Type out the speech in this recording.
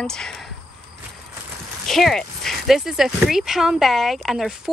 And carrots. This is a 3-pound bag and they're